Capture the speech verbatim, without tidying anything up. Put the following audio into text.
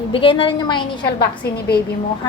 Ibigay na rin yung mga initial vaccine ni baby mo, ha?